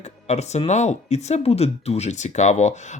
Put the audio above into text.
Арсенал, і це буде дуже цікаво.